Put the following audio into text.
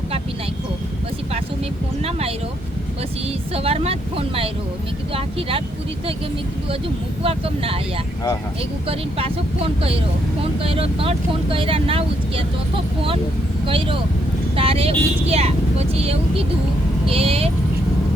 કાપી નાખ્યો. પછી પાછો મેં ફોન ના માર્યો. પછી સવારમાં જ ફોન માર્યો. મેં કીધું આખી રાત પૂરી થઈ ગઈ, મેં કીધું હજુ મૂકવા કેમ ના આવ્યા? હા હા એવું કરીને પાછો ફોન કર્યો, ફોન કર્યો, ત્રણ ફોન કર્યા, ના ઉચક્યા. ચોથો ફોન કર્યો તારે ઉચક્યા. પછી એવું કીધું કે.